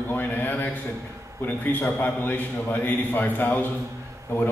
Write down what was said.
Going to annex, it would increase our population to about 85,000. It would